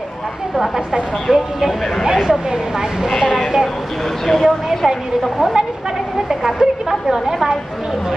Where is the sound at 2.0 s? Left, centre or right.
Centre.